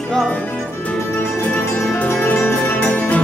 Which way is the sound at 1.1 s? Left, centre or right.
Left.